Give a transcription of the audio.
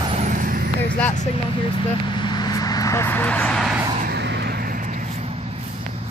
There's that signal. Here's the bus.